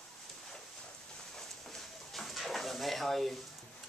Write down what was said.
Hello mate, how are you?